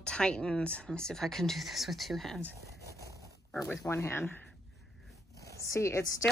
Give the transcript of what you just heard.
Tightens. Let me see if I can do this with two hands or with one hand. See, it's still.